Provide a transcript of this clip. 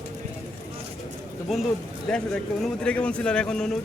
তো বন্ধু, দেশে দেখতে অনুভূতিটা কেমন ছিল আর এখন অনুভূতি?